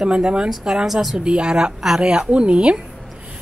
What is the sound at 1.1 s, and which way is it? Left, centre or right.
A woman's voice, centre.